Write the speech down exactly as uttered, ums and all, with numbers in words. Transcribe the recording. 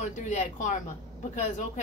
through that karma because, okay,